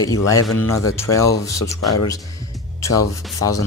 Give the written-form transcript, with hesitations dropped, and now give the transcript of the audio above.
11, another 12 subscribers, 12,000.